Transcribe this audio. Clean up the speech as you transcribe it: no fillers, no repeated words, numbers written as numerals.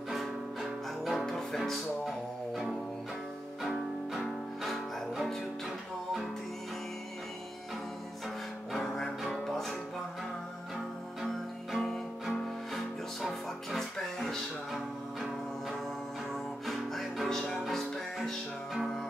I want perfect soul. I want you to notice when I'm not passing by. You're so fucking special. I wish I was special.